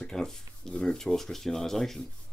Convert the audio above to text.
The kind of the move towards Christianisation.